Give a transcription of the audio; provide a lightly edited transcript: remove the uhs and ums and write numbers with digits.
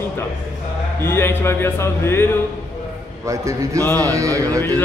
Pintar. E a gente vai ver a Saveiro. Vai ter videozinho, Mano, vai ter.